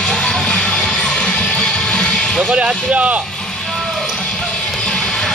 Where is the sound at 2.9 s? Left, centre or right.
Right.